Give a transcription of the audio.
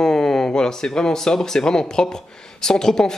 Voilà, c'est vraiment sobre, c'est vraiment propre, sans trop en